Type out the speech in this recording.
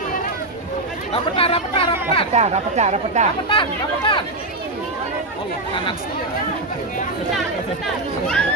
Rapetan, rapetan, rapetan. Rapetan, rapetan, rapetan. Rapetan, rapetan. Allah, kanak setia.